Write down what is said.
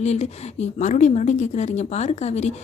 சொல்லிட்டு மறுபடியும் மறுபடியும் கேட்குறாரு, இங்கே பாரு காவேரி.